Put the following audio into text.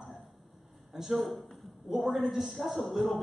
And so what we're going to discuss a little